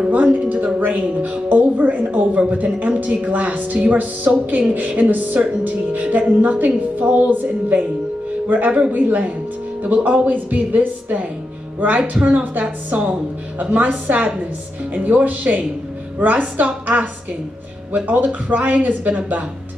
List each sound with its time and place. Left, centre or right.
0.1 s a woman's voice: right
13.6 s a woman's voice: right